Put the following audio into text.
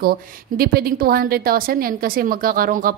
Ko, hindi pwedeng 200,000 yan kasi magkakaroon ka.